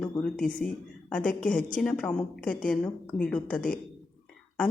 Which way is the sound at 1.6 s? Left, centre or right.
Left.